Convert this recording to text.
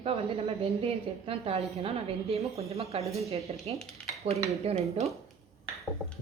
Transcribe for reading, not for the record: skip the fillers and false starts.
இப்போ வந்து நம்ம வெந்தயம் சேர்த்து தான் தாளிக்கணும். நான் வெந்தயமும் கொஞ்சமாக கடுகும் சேர்த்துருக்கேன். பொரியட்டும் ரெண்டும்.